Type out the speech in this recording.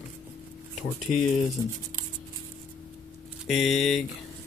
Tortillas and egg.